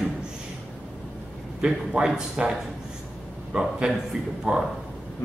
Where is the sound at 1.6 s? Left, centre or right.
Centre.